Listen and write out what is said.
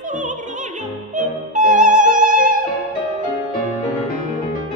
(no speech)